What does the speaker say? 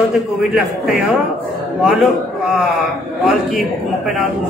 అయితే కోవిడ్లో ఎఫెక్ట్ అయ్యారో వాళ్ళకి ఒక 34.